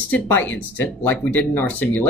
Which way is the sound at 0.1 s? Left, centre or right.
Left.